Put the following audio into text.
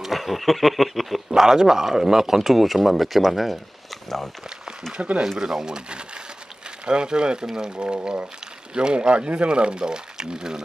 말하지 마. 웬만한 권투 좀만 몇 개만 해. 나올 때. 최근에 앵글에 나온 건 가장 최근에 끝난 거가 영웅. 아, 인생은 아름다워. 인생은.